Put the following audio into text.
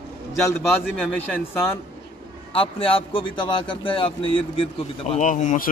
जल्दबाजी में हमेशा इंसान अपने आप को भी तबाह करता है, अपने इर्द गिर्द को भी तबाह।